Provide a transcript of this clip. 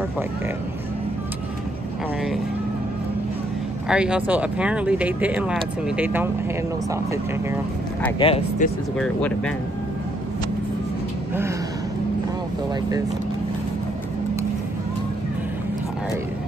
Work like that. All right. All right, y'all. So apparently they didn't lie to me. They don't have no sausage in here. I guess this is where it would have been. I don't feel like this. All right.